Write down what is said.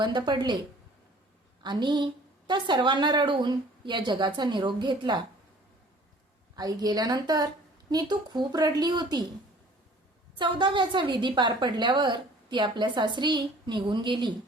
बंद पडले आणि त्या सर्वांना रडवून या जगाचा निरोप घेतला. आई गेल्यानंतर नीतू खूप रडली होती. 14व्याचा विधी पार पडल्यावर ती आपल्या सासरी निघून गेली.